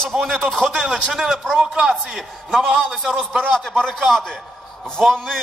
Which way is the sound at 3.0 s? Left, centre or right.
Centre.